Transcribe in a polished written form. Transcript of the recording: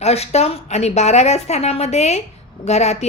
अष्टम आणि 12व्या स्थानामध्ये घरातील.